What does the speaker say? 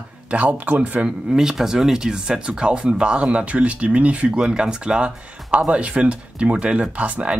Der Hauptgrund für mich persönlich, dieses Set zu kaufen, waren natürlich die Minifiguren, ganz klar. Aber ich finde, die Modelle passen eigentlich.